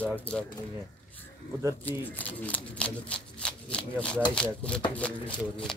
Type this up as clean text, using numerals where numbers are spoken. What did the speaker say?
खुराक नहीं है, कुदरती मतलब इतनी अफजाइश है, कुदरती परवरिश हो रही है।